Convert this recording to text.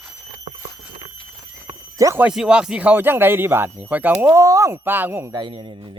เจ๊ข่อยสิออกสิเข้าจังใดดีบาดนี่ข่อยก็งงป้างงใดนี่นี่